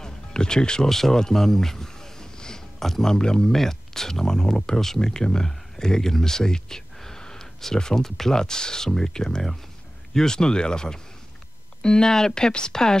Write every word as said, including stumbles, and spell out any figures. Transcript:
Det tycks vara så att man, att man blir mätt när man håller på så mycket med egen musik. Så det får inte plats så mycket mer. Just nu i alla fall. När Peps.